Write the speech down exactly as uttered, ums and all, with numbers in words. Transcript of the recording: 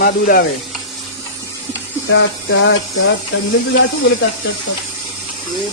દૂધ આવે. ટક ટક ટક ટક. નિલેશભાઈ, આ શું બોલે? ટક ટક ટક. એ.